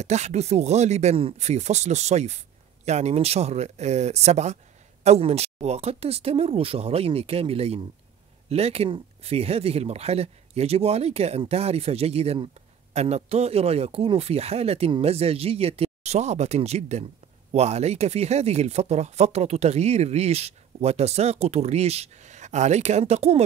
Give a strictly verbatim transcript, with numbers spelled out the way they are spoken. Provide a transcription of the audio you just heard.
تحدث غالبا في فصل الصيف، يعني من شهر سبعة أو من شهر، وقد تستمر شهرين كاملين. لكن في هذه المرحلة يجب عليك أن تعرف جيدا أن الطائر يكون في حالة مزاجية صعبة جدا، وعليك في هذه الفترة، فترة تغيير الريش وتساقط الريش، عليك أن تقوم.